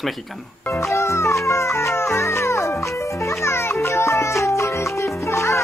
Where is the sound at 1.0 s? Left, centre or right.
Left.